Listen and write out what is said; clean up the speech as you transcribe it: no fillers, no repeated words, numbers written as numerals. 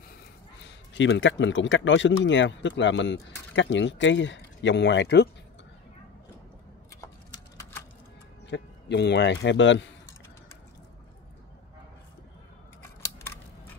Khi mình cắt mình cũng cắt đối xứng với nhau, tức là mình cắt những cái vòng ngoài trước, cắt vòng ngoài hai bên.